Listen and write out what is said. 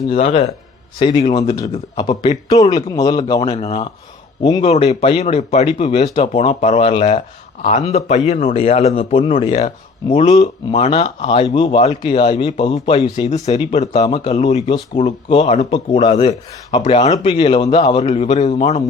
செஞ்சதாக செய்திகள் வந்துட்டு இருக்குது. அப்போ பெற்றோர்களுக்கு முதல்ல கவனம் என்னென்னா, உங்களுடைய பையனுடைய படிப்பு வேஸ்ட்டாக போனால் பரவாயில்ல, அந்த பையனுடைய அல்லது அந்த பொண்ணுடைய முழு மன ஆய்வு, வாழ்க்கை ஆய்வை பகுப்பாய்வு செய்து சரிப்படுத்தாமல் கல்லூரிக்கோ ஸ்கூலுக்கோ அனுப்பக்கூடாது. அப்படி அனுப்புகையில் வந்து அவர்கள் விபரீதமான